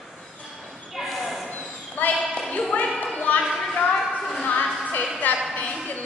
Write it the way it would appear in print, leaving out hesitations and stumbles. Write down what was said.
Yes. Like, you wouldn't want your dog to not take that pink and